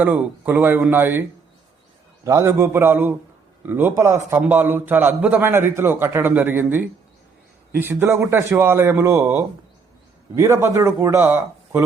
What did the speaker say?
కొలువై ఉన్నాయి. రాజగోపురాలు, లోపల స్తంభాలు చాలా అద్భుతమైన రీతిలో కట్టడం జరిగింది. ఈ సిద్ధులగుట్ట శివాలయంలో వీరభద్రుడు కూడా.